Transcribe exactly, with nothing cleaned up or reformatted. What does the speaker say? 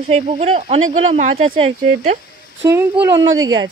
সেই পুকুরে অনেকগুলো মাছ আছে। একচুয়ালিতে সুইমিং পুল অন্যদিকে আছে।